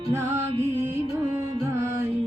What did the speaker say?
লাগিল গায়ে।